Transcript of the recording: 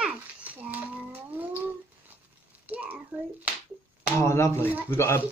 So, yeah, I hope. Oh, lovely. We've got a